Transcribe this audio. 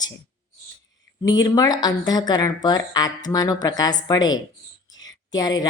છે. નિર્મળ અંતઃકરણ પર આત્માનો પ્રકાશ પડે ત્યારે.